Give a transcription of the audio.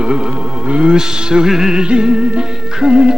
으슬린.